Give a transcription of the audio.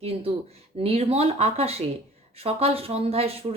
কিন্তু নির্মল আকাশে সকাল সন্ধ্যায় সূর্য।